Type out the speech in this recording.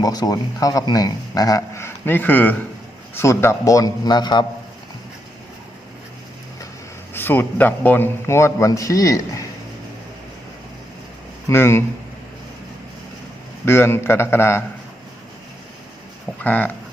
บวก0เท่ากับ1นะฮะนี่คือสูตรดับบนนะครับ สูตรดับบนงวดวันที่ 1 เดือนกรกฎาคม65